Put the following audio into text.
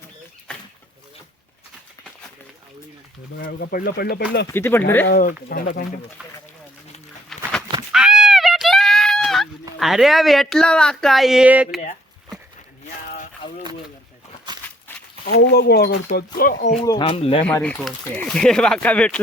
हे बघा, हे बघा, पडलं पडलं पडलं. किती पडलं रे? थांबा थांबा. अरे भेटला बाका एक. आवळं गोळा करतात का आवळं? थांब, लय मारी चोरते. हे बाका भेटला.